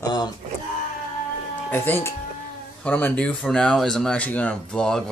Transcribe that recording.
I think what I'm gonna do for now is I'm actually gonna vlog.